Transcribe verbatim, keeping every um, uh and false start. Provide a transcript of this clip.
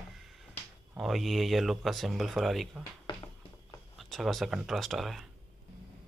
और ये येलो का सिंबल फरारी का, अच्छा खासा कंट्रास्ट आ रहा है।